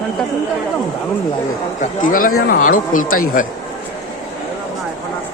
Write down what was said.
কিন্তু একদম দারুণ লাগে, রাত্রিবেলা যেন আরও খোলতাই হয়।